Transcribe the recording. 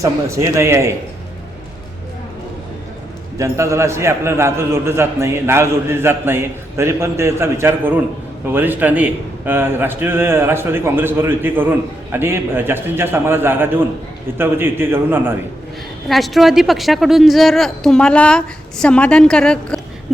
हे नाही आहे. जनता दलाशी आपलं नातं जोडलं जात नाही, नाळ जोडली जात नाही. तरी पण त्याचा विचार करून वरिष्ठांनी राष्ट्रवादी काँग्रेसबरोबर युती करून आणि जास्तीत जास्त आम्हाला जागा देऊन इथं म्हणजे युती घडवून आणावी. राष्ट्रवादी पक्षाकडून जर तुम्हाला समाधानकारक.